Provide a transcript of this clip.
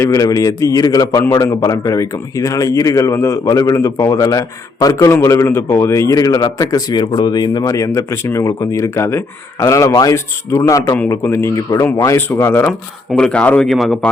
கழிவுகளை வெளியேற்றி ஈறுகளை பன்மடங்கு பலம் பெற வைக்கும். இதனால் ஈறுகள் வந்து வலுவிழந்து போவதால் பற்களும் வலுவிழந்து போவது, ஈறுகளில் ரத்த கசிவு ஏற்படுவது, இந்த மாதிரி எந்த பிரச்சனையுமே உங்களுக்கு வந்து இருக்காது. அதனால் வாய் துர்நாற்றம் உங்களுக்கு வந்து நீங்கி போயிடும். வாய் சுகாதாரம் உங்களுக்கு ஆரோக்கியமாக.